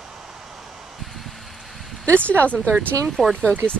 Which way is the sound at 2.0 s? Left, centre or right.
Left.